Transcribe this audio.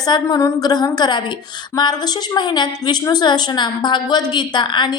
प्रसाद म्हणून ग्रहण करावी. मार्गशीर्ष महिन्यात विष्णू सहस्रनाम, भागवत गीता आणि.